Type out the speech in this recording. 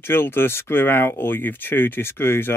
drilled the screw out or you've chewed your screws